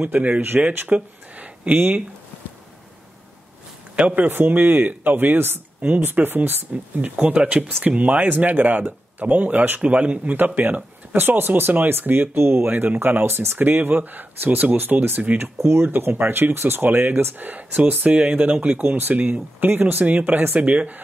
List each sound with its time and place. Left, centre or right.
0.0 s speech: right
3.9 s speech: right
4.5 s speech: right
10.3 s speech: right
15.6 s speech: right
20.1 s speech: right